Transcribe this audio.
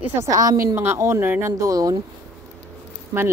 Isa sa amin mga owner nandoon man.